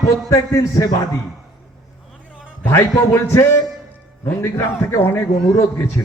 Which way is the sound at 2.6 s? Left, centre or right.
Left.